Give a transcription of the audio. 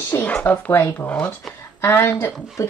Sheet of greyboard, and we're